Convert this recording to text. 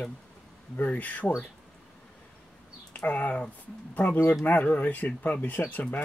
Very short. Probably wouldn't matter. I should probably set some back.